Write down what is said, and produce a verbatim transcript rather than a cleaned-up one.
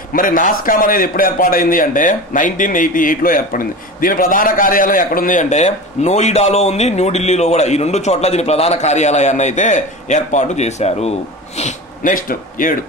మరి నాస్కామ్ అనేది ఎప్పుడు ఏర్పాటైంది అంటే నైన్టీన్ ఎయిటీ ఎయిట్లో ఏర్పడింది. దీని ప్రధాన కార్యాలయం ఎక్కడుంది అంటే నోయిడాలో ఉంది, న్యూఢిల్లీలో కూడా. ఈ రెండు చోట్ల దీని ప్రధాన కార్యాలయాన్ని అయితే ఏర్పాటు చేశారు. నెక్స్ట్ ఏడు.